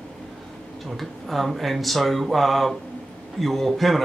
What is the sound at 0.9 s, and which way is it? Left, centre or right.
Speech, centre.